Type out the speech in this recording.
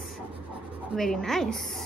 Very nice.